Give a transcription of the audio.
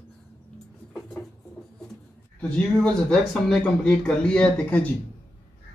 तो जी viewers, wax हमने complete कर ली है। देखें जी।